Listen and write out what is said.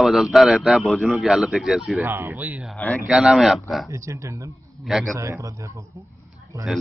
बदलता रहता है, बहुजनों की हालत एक जैसी रहती है। वही है। क्या नाम है आपका? HN Tandon. क्या करते हैं? प्राध्यापक हूँ।